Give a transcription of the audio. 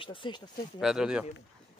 Sexta, sexta, sexta. Pedra ali, ó.